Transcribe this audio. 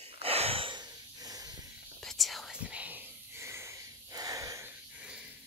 But deal with me.